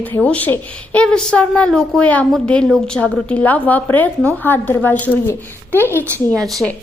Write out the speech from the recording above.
થયો છે એ વિસ્તારના લોકોએ આ મુદ્દે લોકજાગૃતિ લાવવા પ્રયત્નો હાથ ધરવા જોઈએ તે ઇચ્છનીય છે.